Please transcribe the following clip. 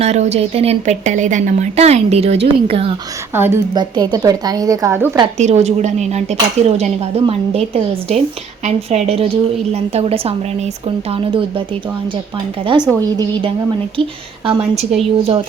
రోజు అయితే నేను పెట్టలేదన్నమాట. అండ్ ఈరోజు ఇంకా దూద్బత్తి అయితే పెడతాను. ఇదే కాదు, ప్రతిరోజు కూడా నేను, అంటే ప్రతిరోజు అని కాదు, Monday, Thursday and Friday రోజు ఇల్లంతా కూడా సాంబ్రాణి వేసుకుంటాను దూద్బత్తితో అని చెప్పాను కదా. సో ఇది విధంగా మనకి మంచిగా యూజ్ అవుతుంది.